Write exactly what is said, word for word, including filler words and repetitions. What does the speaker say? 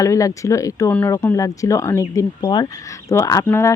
ভালোই লাগছিল, একটু অন্যরকম লাগছিল অনেক দিন পর। তো আপনারা।